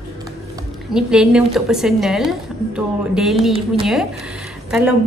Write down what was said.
Ni planner untuk personal, untuk daily punya. Kalau